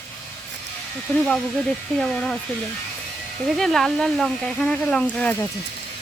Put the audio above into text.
এখনই বাবুকে দেখতে যাবো আমরা হসপিটালে। ঠিক আছে, লাল লাল লঙ্কা, এখানে একটা লঙ্কা গাছ আছে।